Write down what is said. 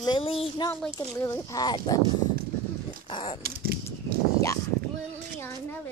Lily, not like a lily pad, but yeah. Liliana.